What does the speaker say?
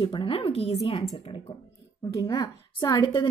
பண்ணனா நமக்கு ஈஸியாக ஆன்சர் கிடைக்கும். ஓகேங்களா? ஸோ அடுத்தது.